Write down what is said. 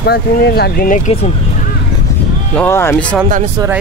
5 minute लाग्दैन एकैछिन। ल हामी सन्तानेश्वर।